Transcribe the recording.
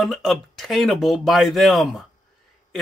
Unobtainable by them.